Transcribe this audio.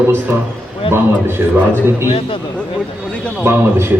অবস্থা, বাংলাদেশের রাজনীতি, বাংলাদেশের।